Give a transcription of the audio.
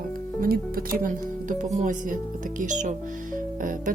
Мені потрібен в допомозі такий, що.